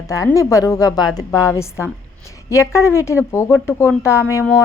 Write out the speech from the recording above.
దాన్ని బరువుగా భావిస్తాం. ఎక్కడ వీటిని పోగొట్టుకుంటామేమో.